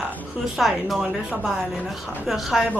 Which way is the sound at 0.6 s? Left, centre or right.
Centre.